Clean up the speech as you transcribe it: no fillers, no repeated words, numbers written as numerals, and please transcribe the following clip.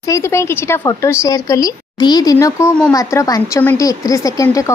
ସେଇଥିପାଇଁ କିଛିଟା photo share କଲି। 2 ଦିନକୁ ମୁଁ ମାତ୍ର 5 ମିନିଟ୍ 31 ସେକେଣ୍ଡରେ।